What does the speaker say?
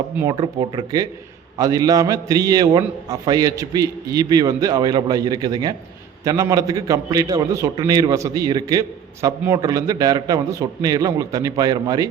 Motor போட்டிருக்கு. அது இல்லாமல் 3A1 5 HP EB வந்து அவைலபிளாக இருக்குதுங்க. தென்னை மரத்துக்கு கம்ப்ளீட்டாக வந்து சொட்டு நீர் வசதி இருக்குது. சப் மோட்டர்லேருந்து டேரெக்டாக வந்து சொட்டு நீரில் உங்களுக்கு தண்ணி பாயிற மாதிரி.